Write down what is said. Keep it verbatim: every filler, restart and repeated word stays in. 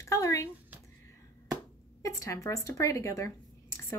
Coloring, it's time for us to pray together. So.